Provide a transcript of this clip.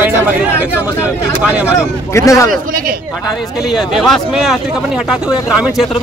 हमारी की दुकान है हमारी। कितने साल हटा रहे इसके लिए देवास में अतिक्रमण हटाते हुए ग्रामीण क्षेत्र।